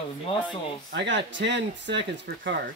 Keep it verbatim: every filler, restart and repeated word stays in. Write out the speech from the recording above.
Muscles. I got ten seconds per cart.